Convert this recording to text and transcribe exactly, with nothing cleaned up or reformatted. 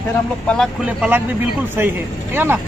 फिर हम लोग पलक खुले, पलक भी बिल्कुल सही है, ठीक है ना।